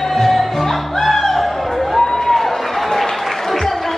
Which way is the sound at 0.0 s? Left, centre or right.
Centre.